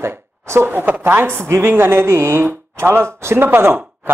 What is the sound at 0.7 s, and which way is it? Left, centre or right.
Speech, right.